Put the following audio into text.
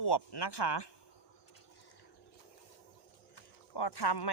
วบนะคะ ก็ทำ